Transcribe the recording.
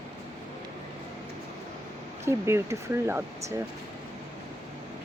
কি বিউটিফুল লাগছে।